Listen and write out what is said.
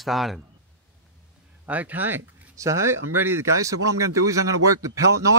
Started. Okay, so I'm ready to go. So what I'm going to do is I'm going to work the palette knife.